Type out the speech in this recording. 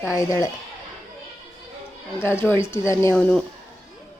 ಇದ್ದಾಳೆ. ಹಂಗಾದರೂ ಅಳ್ತಿದ್ದಾನೆ ಅವನು.